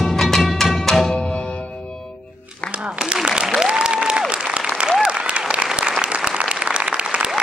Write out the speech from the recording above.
Wow.